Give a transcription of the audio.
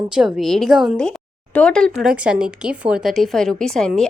మంచిగా వేడిగా ఉంది. టోటల్ ప్రొడక్ట్స్ అన్నిటికీ 435 రూపీస్ అయింది.